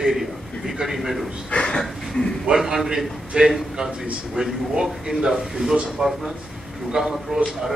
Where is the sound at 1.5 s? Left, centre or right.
Left.